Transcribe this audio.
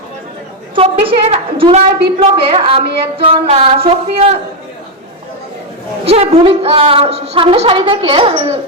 24শে জুলাই বিপ্লবে আমি একজন সক্রিয় হিসেবে সামনে সারি থেকে।